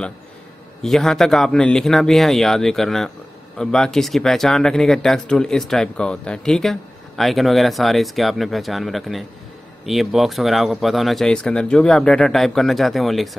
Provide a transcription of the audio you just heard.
यहाँ तक आपने लिखना भी है, याद भी करना है, और बाकी इसकी पहचान रखने का टेक्स्ट टूल इस टाइप का होता है, ठीक है। आइकन वगैरह सारे इसके आपने पहचान में रखने हैं। ये बॉक्स वगैरह आपको पता होना चाहिए, इसके अंदर जो भी आप डाटा टाइप करना चाहते हैं वो लिख सकते।